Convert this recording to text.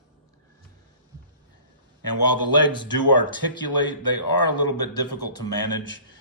And while the legs do articulate, they are a little bit difficult to manage.